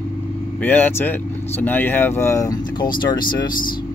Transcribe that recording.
But yeah, that's it. So now you have the cold start assist.